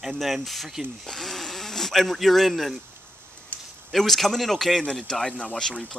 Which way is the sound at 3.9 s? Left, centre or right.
Centre.